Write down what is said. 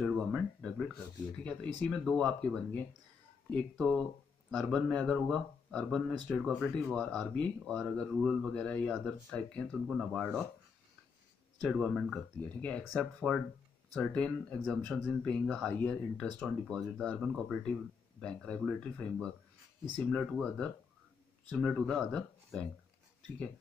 State government regulate करती है, ठीक है। तो इसी में दो आपके बन गए, एक तो अर्बन में अगर होगा, अर्बन में स्टेट कोऑपरेटिव और आरबीआई, और अगर रूरल वगैरह या अदर टाइप के हैं तो उनको नाबार्ड और स्टेट गवर्नमेंट करती है, ठीक है। Except for certain exemptions in paying a higher interest on deposit, the urban cooperative bank regulatory framework is similar to the other bank, ठीक है।